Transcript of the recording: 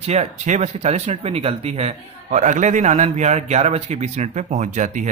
6:40 पे निकलती है और अगले दिन आनंद विहार 11:20 पे पहुंच जाती है।